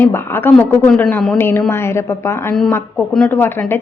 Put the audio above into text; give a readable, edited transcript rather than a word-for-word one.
బాగా మొక్కుకుంటున్నాము నేను మా ఎర్రపప్ప. అండ్ మాకు కోకోనట్ వాటర్ అంటే.